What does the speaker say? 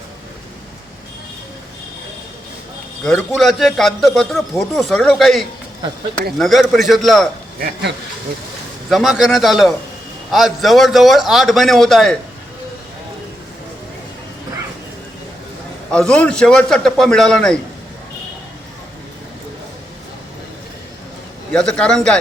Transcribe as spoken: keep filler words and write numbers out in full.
घरकुलाचे कागदपत्र, फोटो सगळं काही नगर परिषदला जमा करण्यात आलं. आज जवळजवळ आठ महिने होत आहे, अजून शेवटचा टप्पा मिळाला नाही. याचं कारण काय?